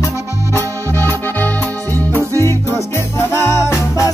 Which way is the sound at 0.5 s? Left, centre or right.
Left.